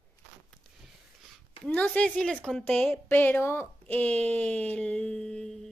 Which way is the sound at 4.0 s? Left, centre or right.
Centre.